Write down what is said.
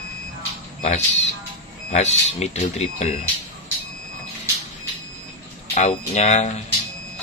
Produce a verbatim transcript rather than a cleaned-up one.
Bass, bass middle treble. Aux-nya.